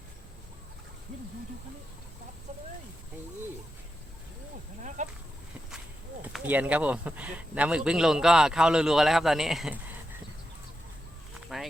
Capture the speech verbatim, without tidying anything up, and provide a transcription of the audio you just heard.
เพียนครับผม น้ำหมึกเพิ่งลงก็เข้ารัวๆแล้วครับตอนนี้ ไม่